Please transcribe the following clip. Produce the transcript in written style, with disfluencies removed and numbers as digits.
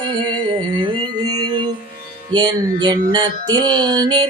என் எண்ணத்தில்.